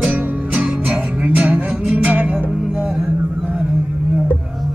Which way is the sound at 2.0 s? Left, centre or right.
Right.